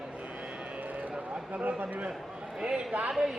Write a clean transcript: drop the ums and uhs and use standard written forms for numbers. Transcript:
ಹಾಕಲ್ರಪ್ಪ ನೀವೇ. ಏ ಗಾಡಿ.